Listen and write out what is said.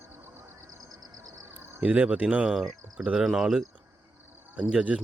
இதிலே பார்த்தீங்கன்னா கிட்டத்தட்ட 4-5 அட்ஜஸ்ட்மெண்ட்.